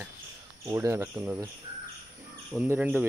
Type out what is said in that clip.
ഓടി നടക്കുന്നത്. ഒന്ന് രണ്ട്.